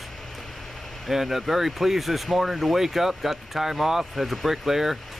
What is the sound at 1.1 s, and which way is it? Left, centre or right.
Speech, centre.